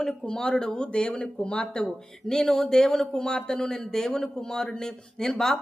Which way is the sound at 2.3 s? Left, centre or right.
Centre.